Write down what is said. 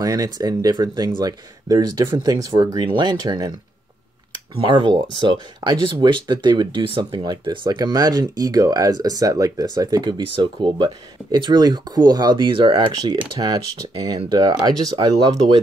Planets and different things. Like there's different things for Green Lantern and Marvel. So I just wish that they would do something like this. Like imagine Ego as a set like this. I think it would be so cool. But it's really cool how these are actually attached, and I love the way